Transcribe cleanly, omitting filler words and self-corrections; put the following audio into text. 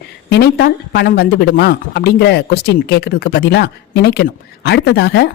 நினைத்தால் பணம் வந்து விடுமா அப்படிங்கிற கொஸ்டின் கேட்கறதுக்கு பதிலா நினைக்கணும். அடுத்ததாக